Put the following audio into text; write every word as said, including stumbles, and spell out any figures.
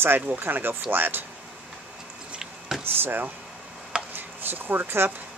Side will kind of go flat. So, it's a quarter cup.